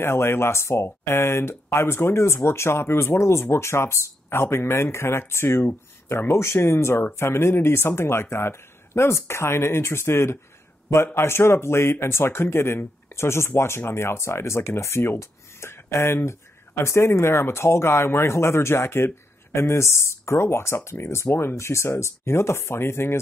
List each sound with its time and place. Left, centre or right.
0.0 s speech: left
21.5 s speech: left